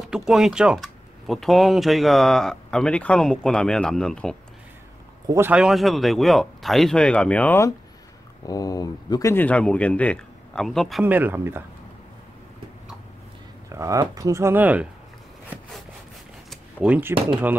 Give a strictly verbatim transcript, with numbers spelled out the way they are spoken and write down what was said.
뚜껑 있죠? 보통 저희가 아메리카노 먹고 나면 남는 통, 그거 사용하셔도 되고요. 다이소에 가면 어, 몇 개인지는 잘 모르겠는데 아무튼 판매를 합니다. 자, 풍선을 오 인치 풍선을.